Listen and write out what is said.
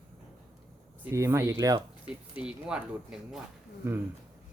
สี่มาอีกแล้ว 14 งวดหลุดหนึ่งงวด อืม